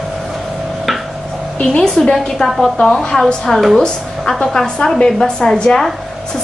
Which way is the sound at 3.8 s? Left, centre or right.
Centre.